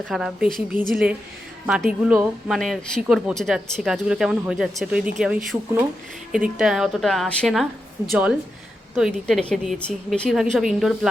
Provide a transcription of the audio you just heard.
খারাপ, বেশি ভিজলে মাটিগুলো মানে শিকড় পচে যাচ্ছে, গাছগুলো কেমন হয়ে যাচ্ছে। তো এদিকে আমি শুকনো, এদিকটা অতটা আসে না জল, তো এই দিকটা রেখে দিয়েছি। বেশিরভাগই সব ইনডোর।